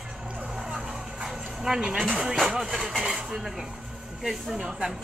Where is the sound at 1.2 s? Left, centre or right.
Centre.